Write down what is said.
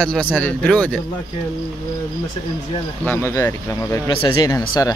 هاد البلاصة هذه البرود. الله كاين المسائل مزيانه. اللهم بارك اللهم بارك. بلاصة زينة هنا الصراحة.